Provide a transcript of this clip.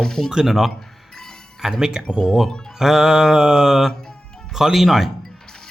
พุ่งขึ้นอะเนาะ อาจจะไม่กะโอ้โห ขอรีหน่อย